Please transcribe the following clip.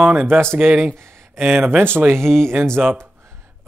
Investigating, and eventually he ends up